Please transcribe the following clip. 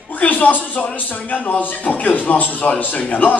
Porque os nossos olhos são enganosos. E por que os nossos olhos são enganosos?